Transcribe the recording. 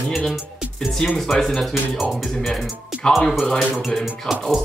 Trainieren, beziehungsweise natürlich auch ein bisschen mehr im Cardio-Bereich oder im Kraftausdauer.